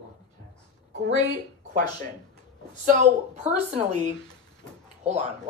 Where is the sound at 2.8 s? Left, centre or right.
Right.